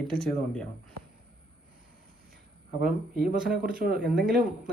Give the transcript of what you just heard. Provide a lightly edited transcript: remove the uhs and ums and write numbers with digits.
ചെയ്ത വണ്ടിയാണ്. അപ്പം ഈ ബസ്സിനെക്കുറിച്ച് എന്തെങ്കിലും